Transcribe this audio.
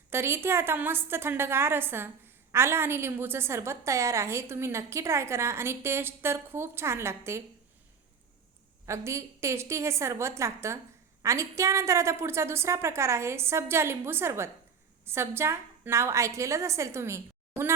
तर इथे आता मस्त थंडगार असं आलं आणि लिंबूचं सरबत तयार आहे. तुम्ही नक्की ट्राय करा आणि टेस्ट तर खूप छान लागते, अगदी टेस्टी हे सरबत लागतं. आणि त्यानंतर आता पुढचा दुसरा प्रकार आहे सब्जा लिंबू सरबत. सब्जा नाव ऐकलेलंच असेल तुम्ही.